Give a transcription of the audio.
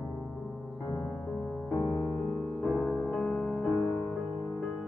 (no speech)